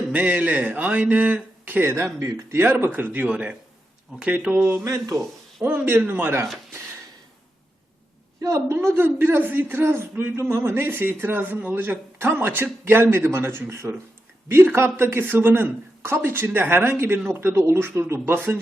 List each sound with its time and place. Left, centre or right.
0.1 s speech: right
4.8 s a man's voice: right
5.6 s a man's voice: right
8.4 s a woman's voice: right
8.7 s a man's voice: right